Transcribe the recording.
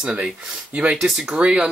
You may disagree, I